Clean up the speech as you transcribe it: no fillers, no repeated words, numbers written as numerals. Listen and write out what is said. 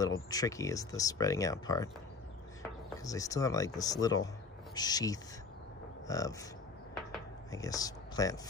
Little tricky is the spreading out part, because they still have like this little sheath of, I guess, plant.